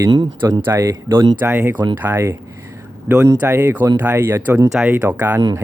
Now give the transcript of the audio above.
นจนใจดลใจให้คนไทย ดลใจให้คนไทยอย่าจนใจต่อกัน